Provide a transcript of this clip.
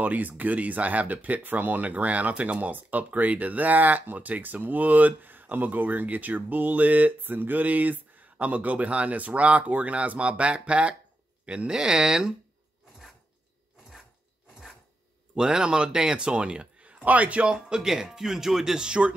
All these goodies I have to pick from on the ground. I think I'm going to upgrade to that. I'm going to take some wood. I'm going to go over here and get your bullets and goodies. I'm going to go behind this rock, organize my backpack. And then, well, then I'm going to dance on you. All right, y'all. Again, if you enjoyed this short